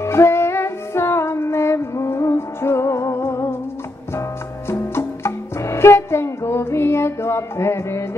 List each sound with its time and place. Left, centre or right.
0.0 s music: left
4.6 s music: left